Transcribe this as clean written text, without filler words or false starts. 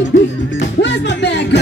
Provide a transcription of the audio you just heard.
Where's my bad girl?